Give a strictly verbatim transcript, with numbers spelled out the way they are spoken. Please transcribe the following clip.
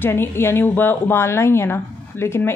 यानी यानी उबा उबालना ही है ना, लेकिन मैं।